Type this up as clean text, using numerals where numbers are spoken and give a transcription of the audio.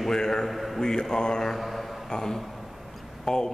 Where we are all.